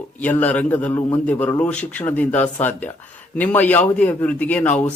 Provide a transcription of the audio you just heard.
ಎಲ್ಲ ರಂಗದಲ್ಲೂ ಮುಂದೆ ಬರಲು ಶಿಕ್ಷಣದಿಂದ ಸಾಧ್ಯ. ನಿಮ್ಮ ಯಾವುದೇ ಅಭಿವೃದ್ಧಿಗೆ ನಾವು.